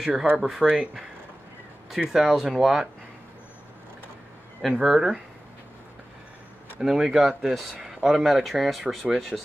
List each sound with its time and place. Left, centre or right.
0.0 s speech: centre
2.1 s speech: centre
4.6 s speech: centre
6.8 s speech: centre
8.8 s speech: centre